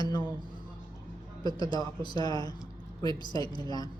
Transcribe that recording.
Ano, punta daw ako sa website nila.